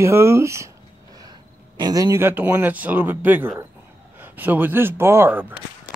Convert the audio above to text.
Hose, and then you got the one that's a little bit bigger. So with this barb,